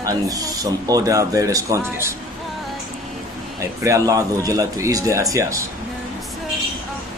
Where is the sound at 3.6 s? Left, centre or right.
Centre.